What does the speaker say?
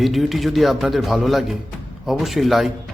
ভিডিওটি যদি আপনাদের ভালো লাগে অবশ্যই লাইক,